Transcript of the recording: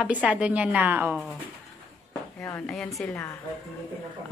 Kabisado niya na, oh. Ayun, ayan sila.